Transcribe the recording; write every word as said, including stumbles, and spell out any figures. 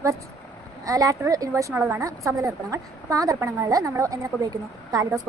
Lateral inversion ഉള്ളതാണ് സമതല ദർപ്പണങ്ങൾ. അപ്പോൾ ആ ദർപ്പണങ്ങളിൽ നമ്മൾ എന്തിനൊക്കെ ഉപയോഗിക്കുന്നു? കാലിഡോസ്കോപ്പ്.